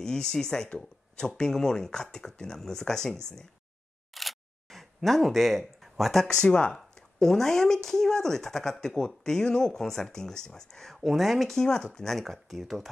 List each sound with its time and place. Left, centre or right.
0.0 s speech: centre
4.1 s camera: centre
6.2 s speech: centre
7.2 s speech: centre